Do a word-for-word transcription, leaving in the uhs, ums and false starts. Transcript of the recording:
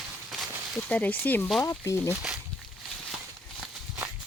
เป็นตาได้ซิมบ่ปีนี้